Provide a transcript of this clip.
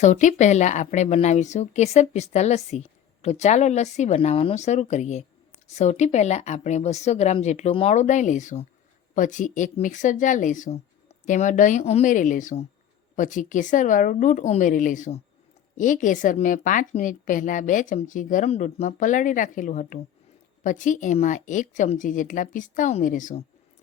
સૌથી પહેલાં આપણે બનાવીશું કેસર પિસ્તા લસ્સી. તો ચાલો લસ્સી બનાવવાનું શરૂ કરીએ. સૌથી પહેલાં આપણે 200 ગ્રામ જેટલું મોળું દહીં લઈશું. પછી એક મિક્સર જાર લઈશું, તેમાં દહીં ઉમેરી લઈશું. પછી કેસરવાળું દૂધ ઉમેરી લઈશું. એ કેસર મેં 5 મિનિટ પહેલાં 2 ચમચી ગરમ દૂધમાં પલાળી રાખેલું હતું. પછી એમાં 1 ચમચી જેટલા પિસ્તા ઉમેરીશું.